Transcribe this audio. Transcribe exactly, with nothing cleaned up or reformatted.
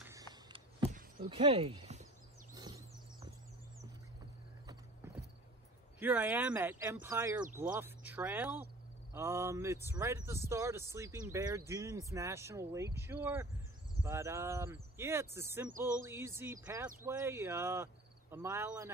Okay. Here I am at Empire Bluff Trail. Um, it's right at the start of Sleeping Bear Dunes National Lakeshore. But um, yeah, it's a simple, easy pathway, uh, a mile and a